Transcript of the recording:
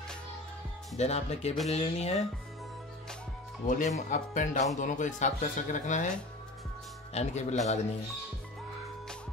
Then आपने cable ले लेनी है, volume up and down दोनों को एक साथ प्रेस करके रखना है एंड केबल लगा देनी है।